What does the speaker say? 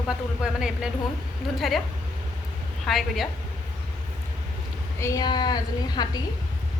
পৰা টোল পৰে মানে এইপিনে ধুন ধুন চাই দিয়া, হাই কৈ দিয়া। এয়া এজনী হাতী।